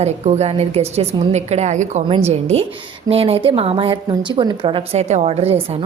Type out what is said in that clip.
ఎక్కువగా అనేది గెస్ట్ చేసి ముందు ఇక్కడే ఆగి కామెంట్ చేయండి. నేనైతే మామాఎర్త్ నుంచి కొన్ని ప్రొడక్ట్స్ అయితే ఆర్డర్ చేశాను.